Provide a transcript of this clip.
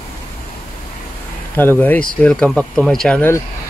Hello guys, welcome back to my channel.